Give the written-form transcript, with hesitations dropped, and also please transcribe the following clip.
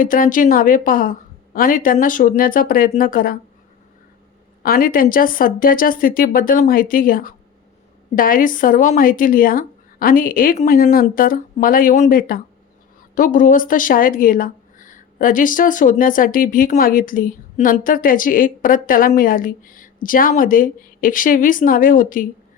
मित्रांची नावे पहा आणि त्यांना शोधण्याचा प्रयत्न करा आणि त्यांच्या सध्याच्या स्थितीबद्दल माहिती घ्या. डायरीत सर्व माहिती लिहा आणि एक महिन्यानंतर मला येऊन भेटा. तो गृहस्थ शाळेत गेला. रजिस्टर शोधण्यासाठी भीक मागितली. नंतर त्याची एक प्रत त्याला मिळाली, ज्यामध्ये 120 नावे होती.